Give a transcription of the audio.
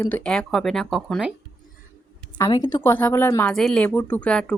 কিন্তু এক হবে না কখনোই। আমি কিন্তু কথা বলার মাঝেই লেবুর টুকরা।